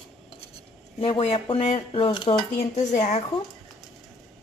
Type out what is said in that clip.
Le voy a poner los 2 dientes de ajo.